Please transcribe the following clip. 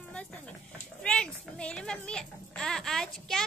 मस्त होंगे। फ्रेंड्स, मेरी मम्मी आज क्या